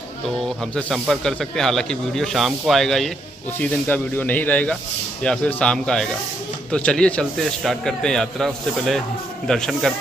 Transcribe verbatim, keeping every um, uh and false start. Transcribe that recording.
तो हमसे संपर्क कर सकते हैं। हालांकि वीडियो शाम को आएगा, ये उसी दिन का वीडियो नहीं रहेगा या फिर शाम का आएगा। तो चलिए चलते हैं, स्टार्ट करते हैं यात्रा। उससे पहले दर्शन करते।